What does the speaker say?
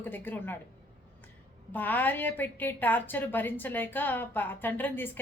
దగ్గర ఉన్నాడు. భార్య పెట్టే టార్చర్ భరించలేక తండ్రిని తీసుకెళ్ళి.